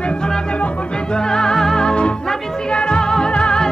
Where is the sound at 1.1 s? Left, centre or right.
Centre.